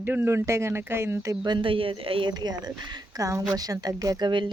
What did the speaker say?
ఉంటే కనుక ఇంత ఇబ్బంది అయ్యేది కాదు. కాము వర్షం తగ్గాక వెళ్ళి.